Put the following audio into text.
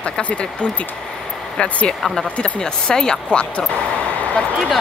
A casa i tre punti grazie a una partita finita 6-4. Partita.